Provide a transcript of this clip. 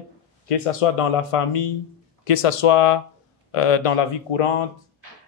Que ce soit dans la famille, que ce soit dans la vie courante.